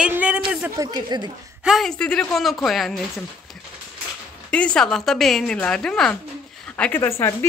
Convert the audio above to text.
Ellerimizle paketledik. Ha işte direkt onu koy anneciğim. İnşallah da beğenirler, değil mi? Arkadaşlar.